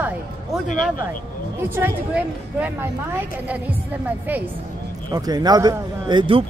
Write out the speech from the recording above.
Old rabbi. He tried to grab my mic and then he slapped my face. Okay, now they do.